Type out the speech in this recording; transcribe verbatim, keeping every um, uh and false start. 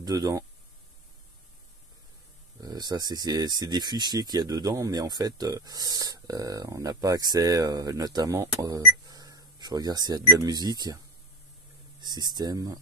Dedans. Euh, ça, c'est des fichiers qu'il y a dedans, mais en fait, euh, on n'a pas accès, euh, notamment, euh, je regarde s'il y a de la musique. Système.